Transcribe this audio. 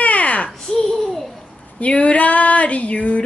ゆらりゆ。